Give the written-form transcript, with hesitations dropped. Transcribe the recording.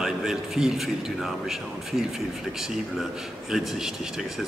Welt viel, viel dynamischer und viel, viel flexibler hinsichtlich der